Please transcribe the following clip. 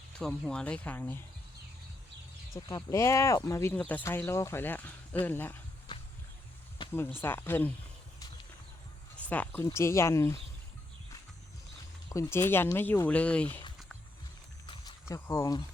ท่วมหัวเลยข้างนี่ จะกลับแล้วมาวินกับตาไซโลข่อยแล้ว เอิ้นแล้ว มึงสะเพิ่น สะคุณเจยัน คุณเจยันไม่อยู่เลย เจ้าของ